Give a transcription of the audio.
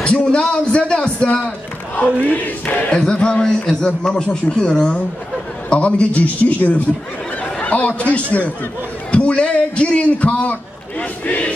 جونم ز دستش. اجازه فرمایید، اجازه، من با شما شوخی دارم. آقا می‌گه جیش جیش گرفتی، آتیش گرفتی، پول green card.